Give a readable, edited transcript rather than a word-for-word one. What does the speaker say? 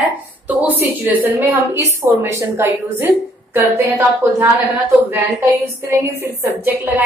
तो उस सिचुएशन में हम इस फॉर्मेशन का यूज करते हैं। तो आपको ध्यान रखना, तो व्हेन का यूज करेंगे, फिर सब्जेक्ट लगाएंगे।